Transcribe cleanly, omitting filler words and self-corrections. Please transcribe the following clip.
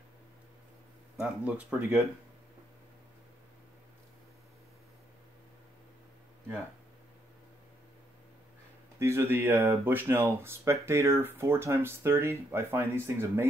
That looks pretty good. Yeah. These are the Bushnell Spectator 4x30. I find these things amazing.